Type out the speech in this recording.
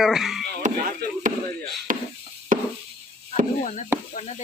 ಅದು.